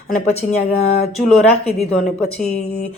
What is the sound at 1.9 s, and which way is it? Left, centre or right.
Speech, centre.